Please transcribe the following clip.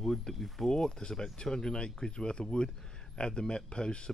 Wood that we've bought, there's about 208 quid's worth of wood. Add the Met posts,